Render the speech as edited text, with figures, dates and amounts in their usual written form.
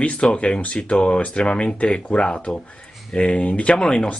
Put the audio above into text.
Visto che è un sito estremamente curato, indichiamolo ai nostri.